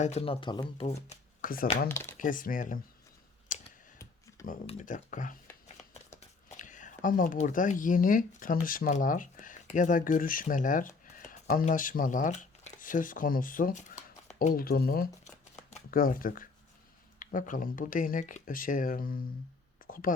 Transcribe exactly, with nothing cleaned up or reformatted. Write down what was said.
Aydınlatalım. Bu kısadan kesmeyelim. Bir dakika. Ama burada yeni tanışmalar ya da görüşmeler, anlaşmalar söz konusu olduğunu gördük. Bakalım bu değnek şey, kupa.